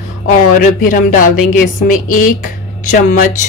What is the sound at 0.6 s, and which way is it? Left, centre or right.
Speech, left.